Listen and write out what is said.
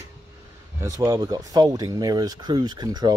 As well, we've got folding mirrors, cruise control.